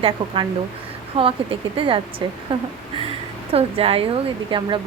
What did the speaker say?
দেখো কাণ্ড, হাওয়া খেতে খেতে যাচ্ছে। তো যাই হোক, এদিকে আমরা।